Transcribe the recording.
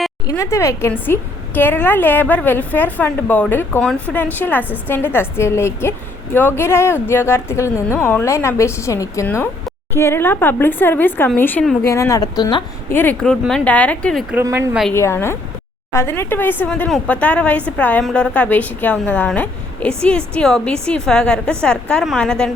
ഇന്നത്തെ vacancy Kerala labour welfare fund ബോർഡിൽ confidential assistant തസ്തികയിലേക്ക് യോഗ്യരായ ഉദ്യോഗാർത്ഥികളിൽ നിന്നും ഓൺലൈൻ അപേക്ഷ ക്ഷണിക്കുന്നു. കേരള public service commission മുഖേന നടത്തുന്ന ഈ recruitment direct recruitment വഴിയാണ്. 18 വയസ്സ് മുതൽ 36 വയസ്സ് പ്രായമുള്ളവർക്ക് അപേക്ഷിക്കാവുന്നതാണ്. SC, ST, OBC വിഭാഗക്കാർക്ക് സർക്കാർ മാനദണ്ഡ.